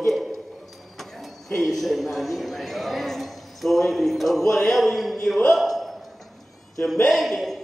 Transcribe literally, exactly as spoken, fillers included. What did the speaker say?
Get. Can you say amen again? So if you, whatever you can give up to make it.